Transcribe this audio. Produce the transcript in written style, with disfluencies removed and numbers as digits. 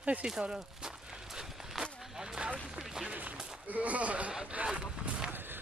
I see Toto. I was just gonna give it to you.